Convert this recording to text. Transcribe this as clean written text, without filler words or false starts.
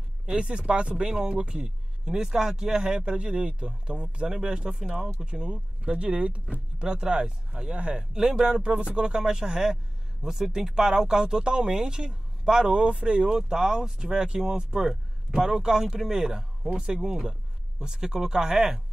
Esse espaço bem longo aqui. E nesse carro aqui é ré para direita. Então vou pisar na embreagem até o final, continuo para direita e para trás. Aí é ré. Lembrando, para você colocar marcha ré, você tem que parar o carro totalmente. Parou, freou, tal. Se tiver aqui, vamos supor, parou o carro em primeira ou segunda, você quer colocar ré,